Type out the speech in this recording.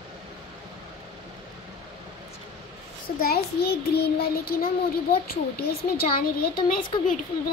So guys ये green वाले की ना मोरी बहुत छोटी है, इसमें जा नहीं रही है, तो मैं इसको ब्यूटीफुल।